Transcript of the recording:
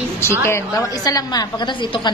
Chicken. Bawa isa lang, ma. Pagkatapos ito ka.